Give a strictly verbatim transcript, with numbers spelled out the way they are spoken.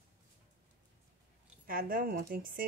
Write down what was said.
Cada uma tem que ser.